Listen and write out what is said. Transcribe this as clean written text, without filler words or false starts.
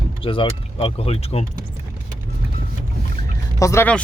Że jest alkoholiczką. Pozdrawiam.